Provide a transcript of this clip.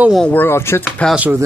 Won't work. I've checked the capacitor.